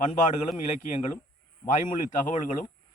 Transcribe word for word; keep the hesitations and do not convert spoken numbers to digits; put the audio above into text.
பண்பாடுகளும் இலக்கியங்களும் வாய்மொழி தகவல்களும்.